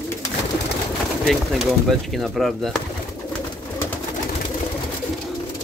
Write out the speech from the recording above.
Piękne gołąbeczki, naprawdę.